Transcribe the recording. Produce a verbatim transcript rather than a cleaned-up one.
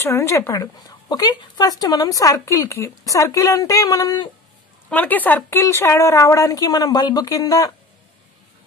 అని చెప్పాడు. Okay, first మనం సర్కిల్కి, సర్కిల్ అంటే మనం మనకి సర్కిల్ షాడో రావడానికి మనం బల్బు కింద.